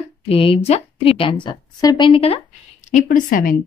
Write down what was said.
3 8 జా, 3 10 జా, సరిపోయింది కదా. ఇప్పుడు 7.